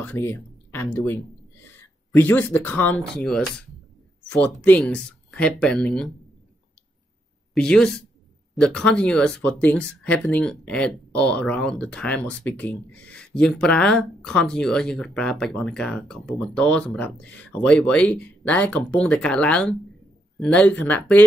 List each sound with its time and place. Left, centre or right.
0.0 s speech: centre
0.8 s a sound: centre
2.1 s speech: centre
7.5 s speech: centre